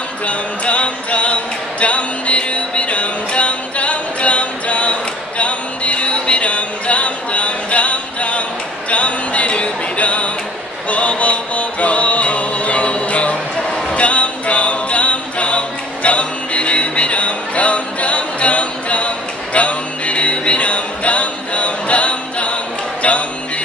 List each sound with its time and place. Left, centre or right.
0.3 s music: left
5.4 s a sound: left
8.9 s music: left
13.9 s a capella: left
23.0 s basketball bounce: left